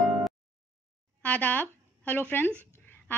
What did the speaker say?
आदाब, hello friends.